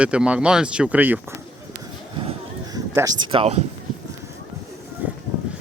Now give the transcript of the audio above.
В Макдональдс чи в Криївку. Теж цікаво.